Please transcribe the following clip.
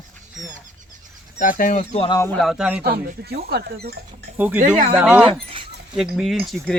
આ ત્રણ વસ્તુ આના અમુક લાવતા નહીં તમે. તો કેવું કરતો હતો? શું કીધું? દારૂ, એક બીડી, સિગરેટ.